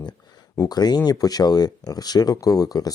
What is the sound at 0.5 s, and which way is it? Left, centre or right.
Speech, left.